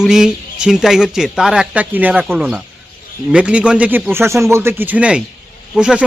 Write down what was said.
চুরি ছিনতাই হচ্ছে, তার একটা কিনারা করলো না। মেখলিগঞ্জে কি প্রশাসন বলতে কিছু নেই? প্রশাসন।